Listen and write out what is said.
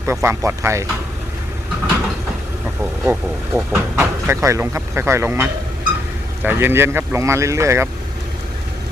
เพื่อความปลอดภัย โอ้โห โอ้โห โอ้โหเอาค่อยๆลงครับ ค่อยๆลงมา ใจเย็นๆครับ ลงมาเรื่อยๆครับ